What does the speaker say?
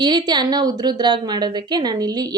ಈ ರೀತಿ ಅನ್ನ ಉದ್ರುದ್ರಾಗಿ ಮಾಡೋದಕ್ಕೆ ನಾನಿಲ್ಲಿ